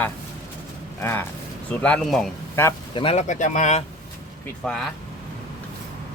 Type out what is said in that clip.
สูตรร้านลุงหม่องครับ จากนั้นเราก็จะมา ปิดฝา